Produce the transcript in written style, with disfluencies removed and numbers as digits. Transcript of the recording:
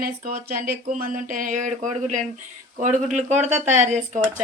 వేసుకోవచ్చు అండి. ఎక్కువ మంది ఉంటే 7 కోడిగుడ్లు కూడా తయారు చేసుకోవచ్చు.